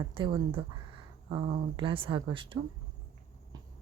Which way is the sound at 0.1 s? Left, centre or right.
Right.